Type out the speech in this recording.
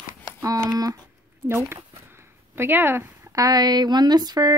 Nope. But yeah, I won this for